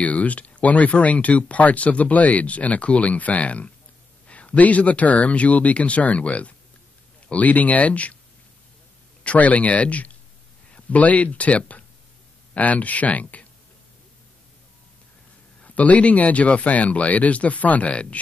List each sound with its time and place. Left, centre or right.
0.0 s speech: left
9.2 s speech: left
15.6 s speech: left